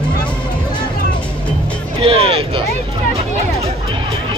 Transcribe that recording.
Pieta.